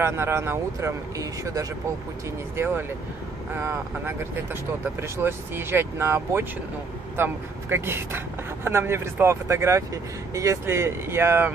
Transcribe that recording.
Рано-рано утром, и еще даже полпути не сделали. Она говорит, это что-то. Пришлось съезжать на обочину, там в какие-то... Она мне прислала фотографии. И если я